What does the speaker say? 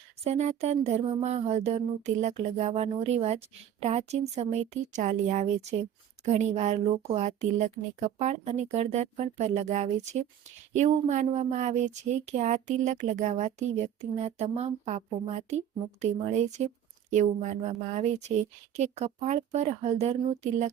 સનાતન ધર્મમાં હળદરનું તિલક લગાવવાનો રિવાજ પ્રાચીન સમયથી ચાલી આવે છે. ઘણીવાર લોકો આ તિલકને કપાળ અને ગરદન પર લગાવે છે. એવું માનવામાં આવે છે કે આ તિલક લગાવવાથી વ્યક્તિના તમામ પાપોમાંથી મુક્તિ મળે છે. એવું માનવામાં આવે છે કે કપાળ પર હળદરનું તિલક.